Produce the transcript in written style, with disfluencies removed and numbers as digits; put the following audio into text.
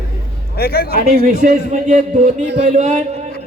आणि विशेष म्हणजे दोन्ही पैलवान.